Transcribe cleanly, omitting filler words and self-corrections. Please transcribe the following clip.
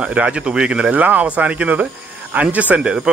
രാജ്യത്ത് ഉപയോഗിക്കുന്നില്ല. എല്ലാം അവസാനിക്കുന്നത് 5 സെന്റ്. ഇപ്പോൾ